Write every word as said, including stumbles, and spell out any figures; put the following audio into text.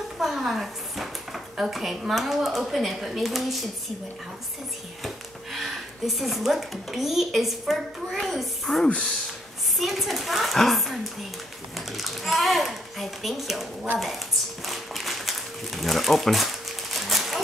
Box. Okay, Mama will open it, but maybe you should see what else is here. This is, look, B is for Bruce. Bruce. Santa brought you something. I think you'll love it. You gotta open.